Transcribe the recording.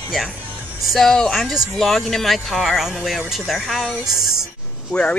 Yeah. So I'm just vlogging in my car on the way over to their house. Where are we?